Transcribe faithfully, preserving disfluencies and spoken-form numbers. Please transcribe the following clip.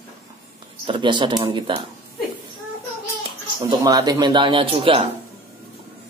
Terbiasa dengan kita. Untuk melatih mentalnya juga.